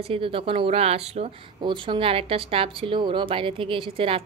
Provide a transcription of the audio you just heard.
তো তখন ওরা আসলো, ওর সঙ্গে আরেকটা স্টাফ ছিল, ওরাও বাইরে থেকে এসেছে। রাত।